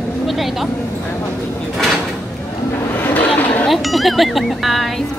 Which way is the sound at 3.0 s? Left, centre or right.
Left.